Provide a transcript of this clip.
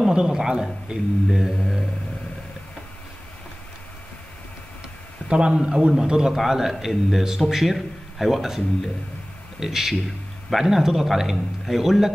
ما تضغط على طبعا أول ما هتضغط على ال stop share هيوقف ال share، بعدين هتضغط على end، هيقول لك.